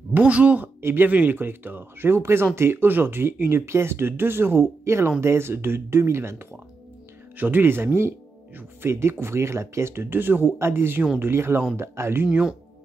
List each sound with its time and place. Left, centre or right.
0.1 s speech: centre
0.7 s speech: right
12.3 s speech: centre